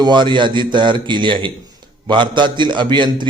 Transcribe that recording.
वार यादी तयार केली आहे. भारतातील अभियांत्रिकी.